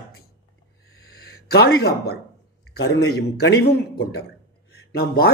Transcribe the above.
காளிகாம்பாள் கருணையும் கனிவும் கொண்டவள். நாம்.